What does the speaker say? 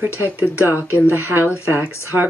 Protected dock in the Halifax Harbour.